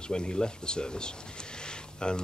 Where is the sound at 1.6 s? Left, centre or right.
Left.